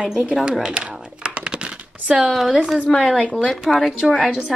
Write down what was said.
My Naked on the Run palette. So this is my like lip product drawer. I just